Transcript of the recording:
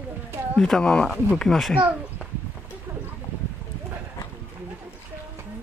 寝たまま動きません。